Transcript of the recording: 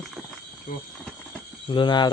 Luna.